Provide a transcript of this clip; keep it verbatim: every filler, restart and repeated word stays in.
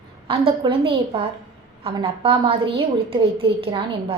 அந்தக் குழந்தையைப் பார், அவன் அப்பா மாதிரியே உரித்து வைத்திருக்கிறான் என்பார்கள்.